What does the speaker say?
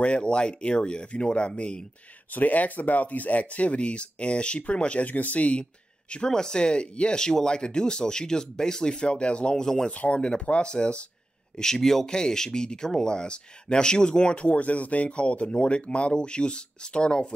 Red light area, if you know what I mean. So they asked about these activities, and she pretty much, as you can see, she pretty much said, yes, she would like to do so. She just basically felt that as long as no one is harmed in the process, it should be okay. It should be decriminalized. Now, she was going towards, there's a thing called the Nordic model. She was starting off with